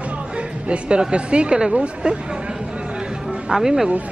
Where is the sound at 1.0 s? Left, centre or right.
Right.